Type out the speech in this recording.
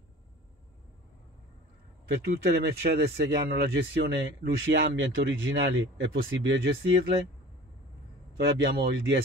Per tutte le Mercedes che hanno la gestione luci ambient originali è possibile gestirle. Poi abbiamo il